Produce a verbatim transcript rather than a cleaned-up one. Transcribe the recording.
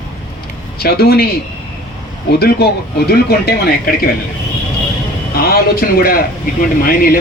చదువుని వదులుకో వదులుకుంటే మనం ఎక్కడికి వెళ్ళలేము. ఆ ఆలోచన కూడా ఇటువంటి మహనీయులే.